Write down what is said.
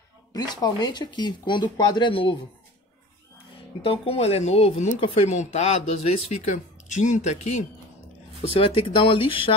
Principalmente aqui, quando o quadro é novo. Então, como ele é novo, nunca foi montado, às vezes fica tinta aqui, você vai ter que dar uma lixada.